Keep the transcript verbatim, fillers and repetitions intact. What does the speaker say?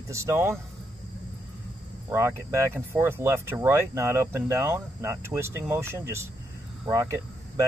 The stone, rock it back and forth, left to right, not up and down, not twisting motion, just rock it back.